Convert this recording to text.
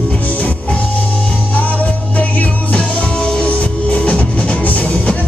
I hope they use their own.